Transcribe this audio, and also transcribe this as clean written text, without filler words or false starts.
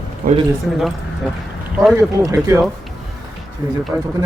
완료됐습니다. 자, 빠르게 보고 갈게요. 지금 이제 빨리 더 끝내.